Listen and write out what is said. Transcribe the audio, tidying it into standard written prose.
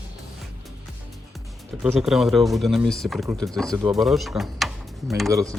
Також окремо треба буде на місці прикрутити ці два барашка. Ми їх зараз.